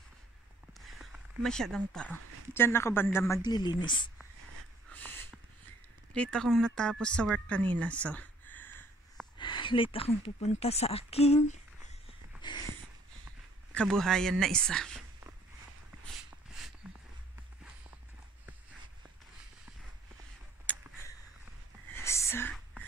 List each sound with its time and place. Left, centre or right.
0.7 s speech: centre
4.9 s snort: centre
6.1 s speech: centre
7.8 s a sound: centre
9.4 s speech: centre
13.7 s speech: centre
16.8 s a sound: centre
20.7 s a sound: centre
21.9 s whispering: centre